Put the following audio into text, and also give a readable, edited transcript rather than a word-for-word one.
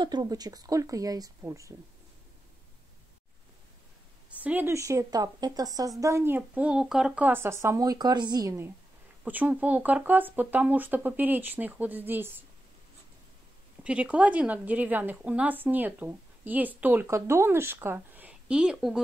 Трубочек, сколько я использую. Следующий этап – это создание полукаркаса самой корзины. Почему полукаркас? Потому что поперечных вот здесь перекладинок деревянных у нас нету. Есть только донышко и угловые.